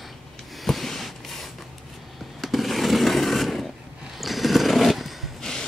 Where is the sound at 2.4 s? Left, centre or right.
Centre.